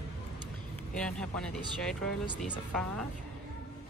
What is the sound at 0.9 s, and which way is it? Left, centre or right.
Speech, centre.